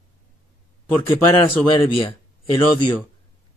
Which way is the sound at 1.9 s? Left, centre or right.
Left.